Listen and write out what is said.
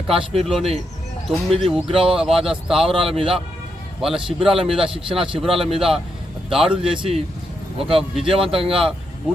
కాశ్మీర్లోని 9 ఉగ్రవాద స్థావరాల మీద, వాళ్ళ శిబిరాల మీద, శిక్షణా శిబిరాల మీద దాడులు చేసి ఒక విజయవంతంగా.